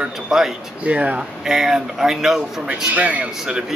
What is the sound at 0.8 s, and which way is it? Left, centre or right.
Speech, right.